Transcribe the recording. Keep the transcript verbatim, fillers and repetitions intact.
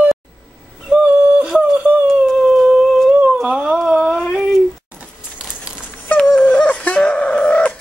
Why?